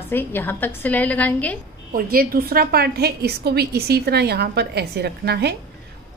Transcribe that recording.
से यहाँ तक सिलाई लगाएंगे। और ये दूसरा पार्ट है, इसको भी इसी तरह यहाँ पर ऐसे रखना है।